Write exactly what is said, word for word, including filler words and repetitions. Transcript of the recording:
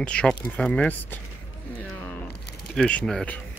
Shoppen vermisst? Ja. Ich nicht.